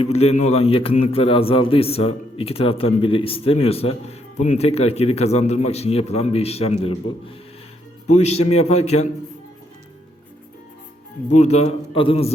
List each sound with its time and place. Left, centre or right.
0.0 s a man's voice: left
11.3 s a man's voice: left